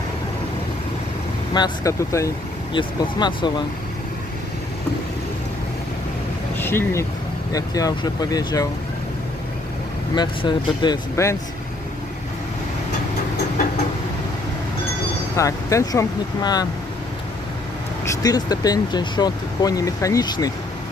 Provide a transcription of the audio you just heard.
Maska tutaj jest plastmasowa. Silnik, jak ja już powiedział, Mercedes-Benz. Tak, ten ciągnik ma 450 koni mechanicznych.